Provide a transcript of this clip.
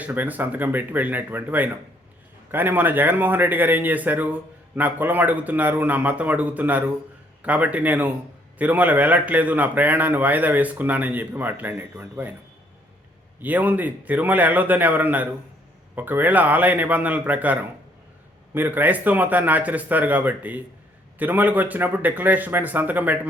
పైన సంతకం పెట్టి వెళ్ళినటువంటి వైనం. కానీ మన జగన్మోహన్ రెడ్డి గారు ఏం చేశారు? నా కులం అడుగుతున్నారు, నా మతం అడుగుతున్నారు, కాబట్టి నేను తిరుమల వెళ్ళట్లేదు, నా ప్రయాణాన్ని వాయిదా వేసుకున్నానని చెప్పి మాట్లాడినటువంటి వైనం. ఏముంది, తిరుమల వెళ్ళొద్దని ఎవరన్నారు? ఒకవేళ ఆలయ నిబంధనల ప్రకారం మీరు క్రైస్తవ మతాన్ని ఆచరిస్తారు కాబట్టి తిరుమలకు వచ్చినప్పుడు డిక్లరేషన్ పైన సంతకం పెట్ట.